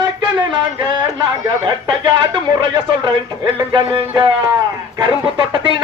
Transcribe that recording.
நாங்க நாங்க வேட்டையாடு முறைய சொல்றேன் கேளுங்க நீங்க. கரும்பு தோட்டத்தில்.